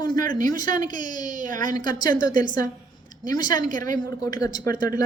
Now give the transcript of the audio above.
ఉంటున్నాడు. నిమిషానికి ఆయన ఖర్చు ఎంతో తెలుసా? నిమిషానికి 23 కోట్లు ఖర్చు పెడతాడు.